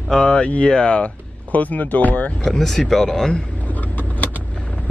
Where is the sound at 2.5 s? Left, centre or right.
Centre.